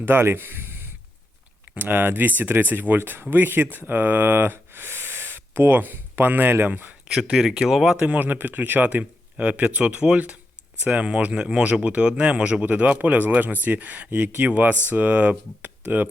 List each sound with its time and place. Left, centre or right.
0.0 s speech: right
4.5 s gasp: right
5.8 s speech: right
7.7 s speech: centre
7.9 s speech: right